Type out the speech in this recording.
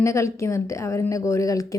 കളിക്കുന്നുണ്ട്, അവരെന്നെ ഗോലി കളിക്കുന്നുണ്ട്.